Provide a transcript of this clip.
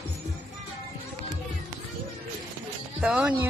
Tonio.